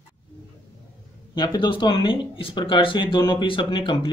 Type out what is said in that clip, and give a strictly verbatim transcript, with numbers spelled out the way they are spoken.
यहाँ पे दोस्तों हमने इस प्रकार से दोनों पीस अपने कंप्लीट।